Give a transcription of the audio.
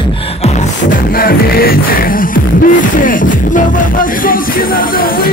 Остановите! Новомосковский надо.